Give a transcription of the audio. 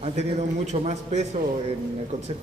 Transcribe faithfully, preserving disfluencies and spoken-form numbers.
Han tenido mucho más peso en el Consejo.